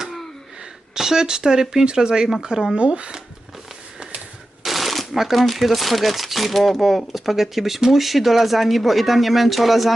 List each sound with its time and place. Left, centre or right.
0.9 s speech: centre; by 3.1 s right
4.6 s speech: centre